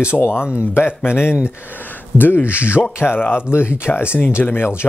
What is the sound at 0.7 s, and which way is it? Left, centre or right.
Speech, left.